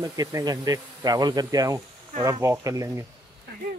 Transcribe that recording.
मैं कितने घंटे ट्रैवल करके आया हूँ और अब वॉक कर लेंगे।